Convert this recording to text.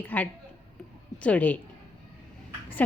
घाट चढे.